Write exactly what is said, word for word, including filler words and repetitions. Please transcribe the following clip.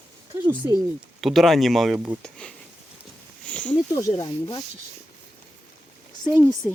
Кажу, синій. Тут ранні мали бути. Вони теж ранні, бачиш? Сині, сині.